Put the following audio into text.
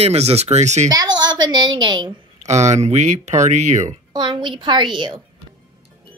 Game is this, Gracie? Battle of the Gang. On Wii Party U. On Wii Party U.